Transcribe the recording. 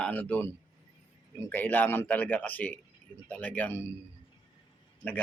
Ano doon. Yung kailangan talaga kasi, yung talagang.